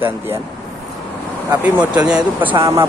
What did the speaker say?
Gantian. Tapi modelnya itu sama.